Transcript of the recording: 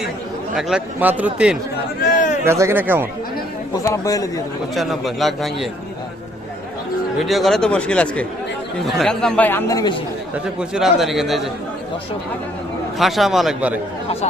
1 লাখ মাত্র 3। বেচা কিনা কেমন? 95 হলে দিয়ে দেবো। 95 লাখ ভাঙিয়ে। ভিডিও করে তো মুশকিল আজকে। কেন ভাই, আমদানি বেশি। তাতে প্রচুর আমদানি কিন্তু, এই যে দর্শক। খাসা মাল একবারে। আশা।